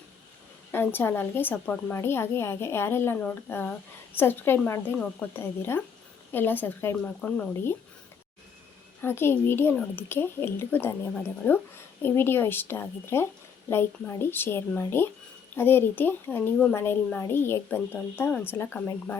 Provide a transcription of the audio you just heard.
ನನ್ನ ಚಾನಲ್ಗೆ ಸಪೋರ್ಟ್ ಮಾಡಿ. ಹಾಗೆ ಹಾಗೆ ಯಾರೆಲ್ಲ ಸಬ್ಸ್ಕ್ರೈಬ್ ಮಾಡದೆ ನೋಡ್ಕೊತಾ ಇದ್ದೀರಾ, ಎಲ್ಲ ಸಬ್ಸ್ಕ್ರೈಬ್ ಮಾಡ್ಕೊಂಡು ನೋಡಿ. ಹಾಗೆ ಈ ವಿಡಿಯೋ ನೋಡೋದಕ್ಕೆ ಎಲ್ರಿಗೂ ಧನ್ಯವಾದಗಳು. ಈ ವಿಡಿಯೋ ಇಷ್ಟ ಆಗಿದ್ದರೆ ಲೈಕ್ ಮಾಡಿ, ಶೇರ್ ಮಾಡಿ. ಅದೇ ರೀತಿ ನೀವು ಮನೇಲಿ ಮಾಡಿ ಹೇಗೆ ಬಂತು ಅಂತ ಒಂದು ಸಲ ಕಮೆಂಟ್ ಮಾಡಿ.